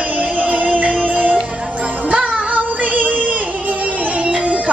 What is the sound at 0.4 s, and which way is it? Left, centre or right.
Music, right.